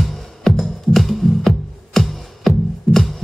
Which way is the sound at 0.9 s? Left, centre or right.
Centre.